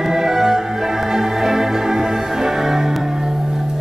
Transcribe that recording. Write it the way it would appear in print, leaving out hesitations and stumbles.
(no speech)